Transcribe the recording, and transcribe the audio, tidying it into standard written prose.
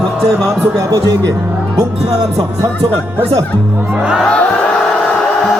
각자의 마음속의 아버지에게 뭉클한 함성 3초간 발사!